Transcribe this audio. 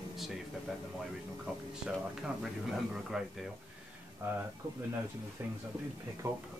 See if they're better than my original copy. So I can't really remember a great deal. A couple of notable things I did pick up.